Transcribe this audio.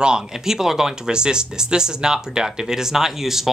Wrong, and people are going to resist this. This is not productive, it is not useful,